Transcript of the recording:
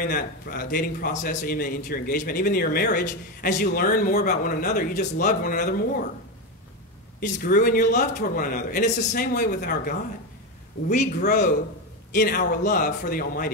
That dating process, or even into your engagement, even in your marriage, as you learn more about one another, you just loved one another more. You just grew in your love toward one another. And it's the same way with our God. We grow in our love for the Almighty.